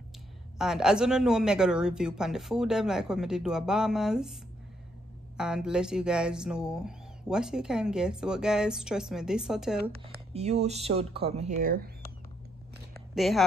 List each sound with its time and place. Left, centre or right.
0.6 s speech: centre
5.4 s speech: centre
10.3 s speech: right
11.5 s speech: right
13.1 s speech: centre